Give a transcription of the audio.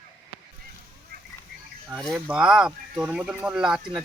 আরে বাপ, তোর মতন মোর লাতি না।